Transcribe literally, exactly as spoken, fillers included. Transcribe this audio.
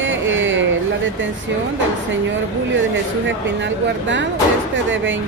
Eh, la detención del señor Julio de Jesús Espinal Guardado, este de veinte.